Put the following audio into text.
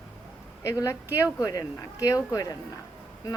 এগুলা কেউ করেন না, কেউ করেন না।